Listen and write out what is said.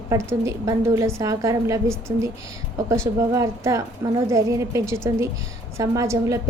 ఏర్పడుతుంది. బంధువుల సహకారం లభిస్తుంది. ఒక శుభవార్త మనోధైర్యాన్ని పెంచుతుంది. సమాజంలో.